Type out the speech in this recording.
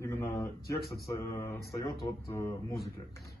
Именно текст отстает от музыки.